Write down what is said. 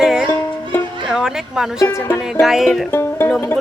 অনেক মানুষ আছে, মানে গায়ের লোমগুলো।